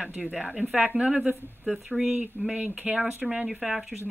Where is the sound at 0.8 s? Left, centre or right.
Right.